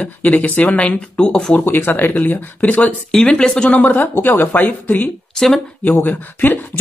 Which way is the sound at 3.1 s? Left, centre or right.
Centre.